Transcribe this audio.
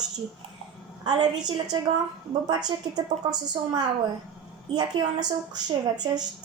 Ale wiecie dlaczego? Bo patrzcie, jakie te pokosy są małe. I jakie one są krzywe. Przecież.